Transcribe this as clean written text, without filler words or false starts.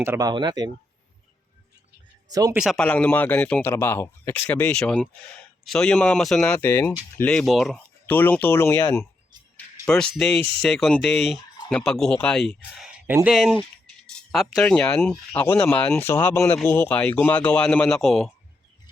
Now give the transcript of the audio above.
Trabaho natin. Sa umpisa pa lang ng mga ganitong trabaho, excavation, so yung mga mason natin, labor, tulong-tulong yan. First day, second day ng paghuhukay. And then, after nyan, ako naman, so habang naghuhukay, gumagawa naman ako.